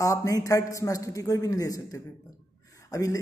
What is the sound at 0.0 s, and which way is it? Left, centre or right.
Speech, left.